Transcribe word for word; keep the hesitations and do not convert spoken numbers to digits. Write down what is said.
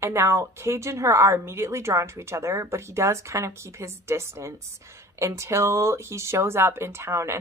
And now Cage and her are immediately drawn to each other, but he does kind of keep his distance until he shows up in town. And